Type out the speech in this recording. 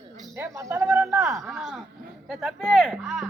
டேய் மத்தாலக்காரண்ணா, டேய் தம்பி.